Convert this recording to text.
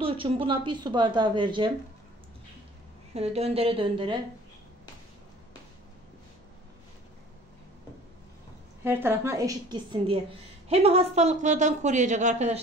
Için buna bir su bardağı vereceğim. Şöyle döndere döndere. Her tarafına eşit gitsin diye. Hem hastalıklardan koruyacak arkadaşlar.